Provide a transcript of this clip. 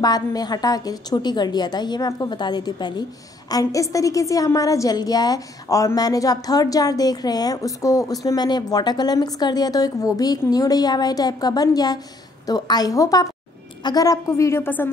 बाद में हटा के छोटी कर लिया था, ये मैं आपको बता देती हूँ पहले। एंड इस तरीके से हमारा जल गया है। और मैंने जो आप थर्ड जार देख रहे हैं उसको, उसमें मैंने water colour mix कर दिया, तो एक वो भी एक new DIY type का बन गया है। तो I hope आप, अगर आपको वीडियो पसंद।